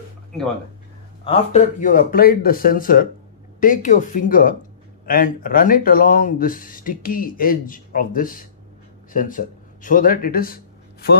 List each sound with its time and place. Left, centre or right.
1.2 s speech: centre